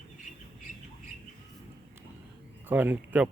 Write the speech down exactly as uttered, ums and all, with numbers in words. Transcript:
ก่อนจบ